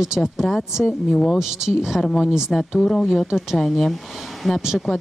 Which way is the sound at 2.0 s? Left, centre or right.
Centre.